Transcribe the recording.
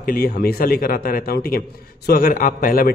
लिए हमेशा लेकर आता रहता हूँ, ठीक है। सो अगर आप पहला